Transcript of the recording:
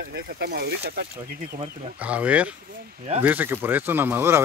Esa está madurita, Tacho. Aquí hay que comértela. A ver. Dice que por esto una madura.